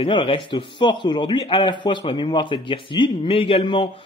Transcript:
Espagnole reste forte aujourd'hui, à la fois sur la mémoire de cette guerre civile, mais également